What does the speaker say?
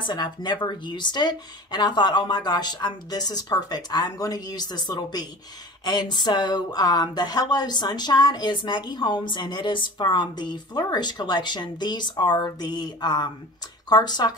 And I've never used it. And I thought, oh my gosh, this is perfect. I'm going to use this little bee. And so the Hello Sunshine is Maggie Holmes, and it is from the Flourish collection. These are the cardstock.